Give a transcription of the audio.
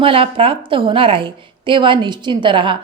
तुम्हाला प्राप्त होणार आहे. तेव्हा निश्चिंत राहा.